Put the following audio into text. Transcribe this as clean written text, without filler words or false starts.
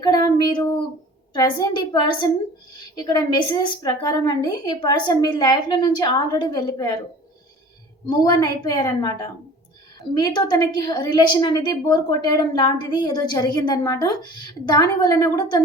ఇక్కడ మీరు ప్రజెంట్ ఈ పర్సన్ ఇక్కడ మెసేజెస్ ప్రకారం అండి, ఈ పర్సన్ మీ లైఫ్లో నుంచి ఆల్రెడీ వెళ్ళిపోయారు, మూవ్ ఆన్ అయిపోయారనమాట. మీతో తనకి రిలేషన్ అనేది బోర్ కొట్టేయడం లాంటిది ఏదో జరిగిందనమాట. దాని వలన కూడా తను.